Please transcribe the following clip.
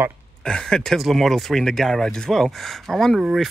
A Tesla Model 3 in the garage as well. I wonder if